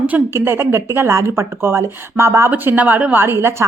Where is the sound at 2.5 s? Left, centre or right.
Right.